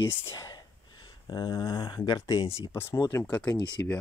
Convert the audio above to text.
Есть гортензии. Посмотрим, как они себя.